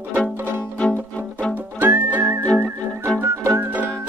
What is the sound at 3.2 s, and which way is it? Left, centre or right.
Music, right.